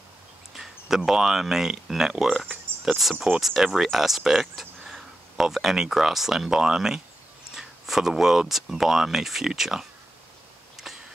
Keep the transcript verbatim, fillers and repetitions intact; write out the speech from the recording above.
The Biome Network that supports every aspect of any grassland biome for the world's biome future.